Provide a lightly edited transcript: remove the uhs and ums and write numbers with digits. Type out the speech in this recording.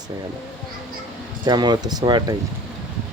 याला, त्यामुळं तसं वाटायचं.